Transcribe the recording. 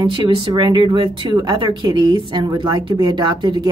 And she was surrendered with two other kitties and would like to be adopted again.